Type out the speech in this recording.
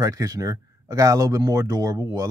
practitioner, a guy a little bit more durable, or a